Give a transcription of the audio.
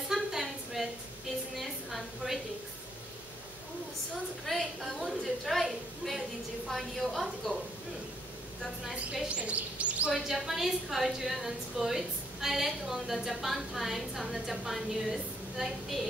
Sometimes read business and politics. Oh, sounds great. I want to try it. Where did you find your article? That's a nice question. For Japanese culture and sports, I read on the Japan Times and the Japan News, like this.